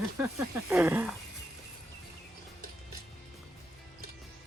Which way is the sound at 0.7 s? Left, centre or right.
Centre.